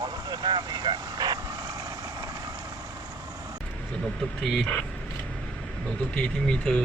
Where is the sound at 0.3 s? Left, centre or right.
Right.